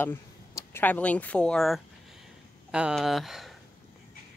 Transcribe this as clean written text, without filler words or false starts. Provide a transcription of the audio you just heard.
Traveling for